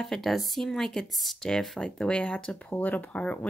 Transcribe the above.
It does seem like it's stiff, like the way I had to pull it apart.